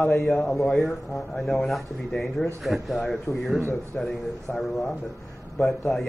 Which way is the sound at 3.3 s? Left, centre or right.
Left.